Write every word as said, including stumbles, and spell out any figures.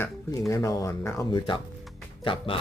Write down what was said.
ผู้หญิงแน่นอนนะเอามือจับ จับมา